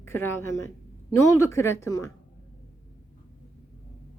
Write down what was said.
Kral hemen. Ne oldu kıratıma?